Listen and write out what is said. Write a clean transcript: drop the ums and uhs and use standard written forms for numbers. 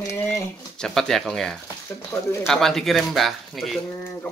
Cepat ya, Kong ya. Cepat ini. Kapan dikirim, Mbah? Niki?